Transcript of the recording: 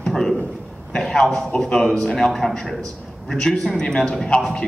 Improve the health of those in our countries, reducing the amount of healthcare.